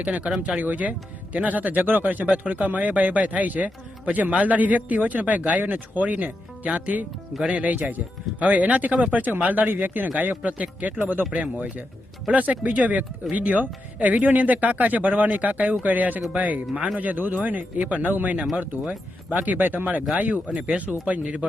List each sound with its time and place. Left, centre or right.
0.4 s speech: right
18.1 s speech: right
20.5 s speech: right